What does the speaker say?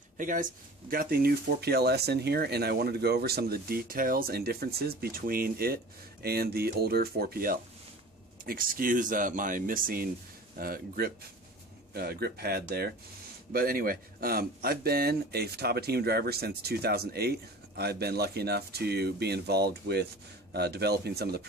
Hey guys, got the new 4PLS in here, and I wanted to go over some of the details and differences between it and the older 4PL. Excuse my missing grip pad there. But anyway, I've been a Futaba team driver since 2008. I've been lucky enough to be involved with developing some of the